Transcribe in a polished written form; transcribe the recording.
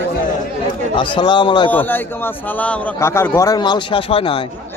আসসালামু আলাইকুম। ওয়ালাইকুম আসসালাম। কাকার ঘরের মাল শেষ হয় নাই?